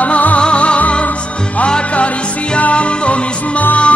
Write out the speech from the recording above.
Más, acariciando mis manos.